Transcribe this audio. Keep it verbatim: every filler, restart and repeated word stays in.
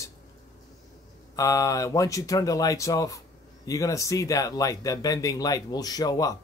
Uh, once you turn the lights off, you're gonna see that light, that bending light will show up.